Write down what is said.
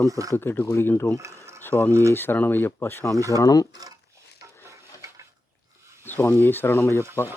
தொட்டு கேட்டுக்கொள்கின்றோம். சுவாமியே சரணமையப்பா, சாமி சரணம், சுவாமியே சரணமையப்பா.